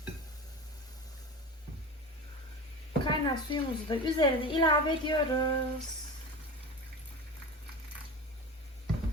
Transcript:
Kaynar suyumuzu da üzerine ilave ediyoruz.